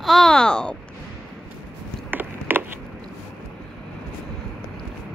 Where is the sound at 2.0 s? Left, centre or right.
Right.